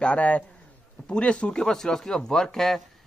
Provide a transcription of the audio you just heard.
प्यारा है। पूरे सूट के ऊपर स्वारोवस्की का वर्क है।